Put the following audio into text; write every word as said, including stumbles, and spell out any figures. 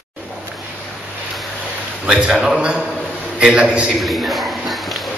Nuestra norma es la disciplina.